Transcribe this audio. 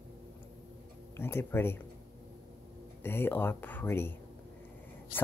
Aren't they pretty? They are pretty. So